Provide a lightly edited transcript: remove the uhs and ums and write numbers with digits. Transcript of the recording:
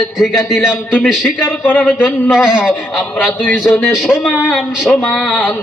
থেকে দিলাম তুমি শিকার করার জন্য, আমরা দুইজনে সমান সমান।